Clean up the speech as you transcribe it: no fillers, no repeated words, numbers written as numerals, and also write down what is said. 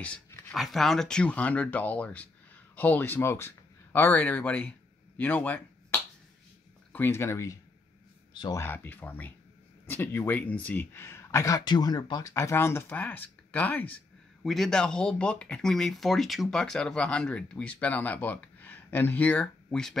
I found a $200. Holy smokes. All right, everybody. You know what? Queen's going to be so happy for me. You wait and see. I got 200 bucks. I found the Fasque. Guys, we did that whole book and we made 42 bucks out of 100 we spent on that book. And here we spent.